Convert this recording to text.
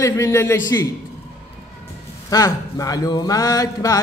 من النشيد. ها، معلومات.